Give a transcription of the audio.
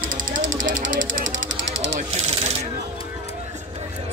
Although I should put one in.